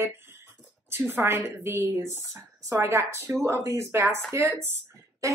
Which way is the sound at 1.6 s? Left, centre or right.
Right.